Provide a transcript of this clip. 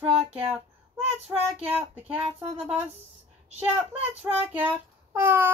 Rock out, let's rock out. The cats on the bus shout, let's rock out.